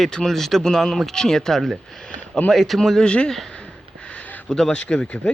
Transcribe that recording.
Etimolojide bunu anlamak için yeterli. Ama etimoloji, bu da başka bir köpek.